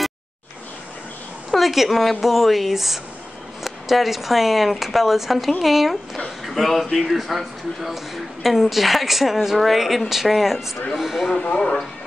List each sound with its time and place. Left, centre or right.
1.5 s a woman's voice: centre
11.2 s speech: centre